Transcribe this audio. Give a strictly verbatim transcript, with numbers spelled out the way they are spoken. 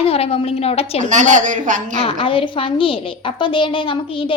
എന്ന് പറയുമ്പോൾ നമ്മളിങ്ങനെ ഉടച്ചെടുക്കുമ്പോൾ എന്നാലേ അതൊരു ഭംഗിയുള്ളൂ. ആ അതൊരു ഭംഗിയല്ലേ. അപ്പം ദേണ്ടേ നമുക്ക് ഇതിന്റെ.